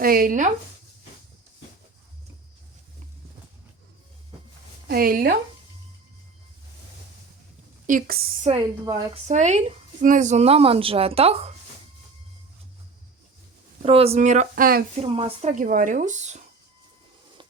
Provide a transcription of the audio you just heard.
L. L. XL, 2XL. Знизу на манжетах. Розмір М, фірма Stradivarius.